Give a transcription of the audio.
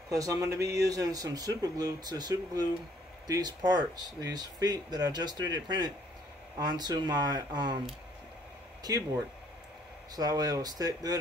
Because I'm going to be using some super glue to super glue these parts, these feet that I just 3D printed onto my keyboard. So that way it will stick good.